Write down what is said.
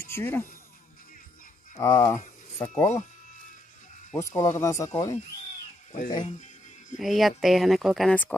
Tira a sacola. Depois coloca na sacola e põe terra. Aí a terra, né? Colocar nas